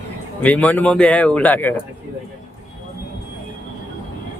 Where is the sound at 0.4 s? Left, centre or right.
Centre.